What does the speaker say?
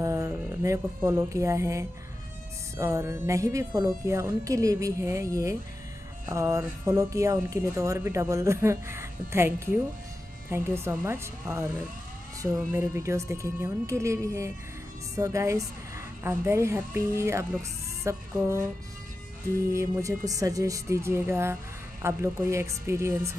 मेरे को फॉलो किया है और नहीं भी फॉलो किया उनके लिए भी है ये, और फॉलो किया उनके लिए तो और भी double thank you, thank you so much. और जो मेरे वीडियोस देखेंगे उनके लिए भी है। So guys, I am very happy आप लोग सबको कि मुझे कुछ सजेस्ट दीजिएगा, आप लोग कोई एक्सपीरियंस।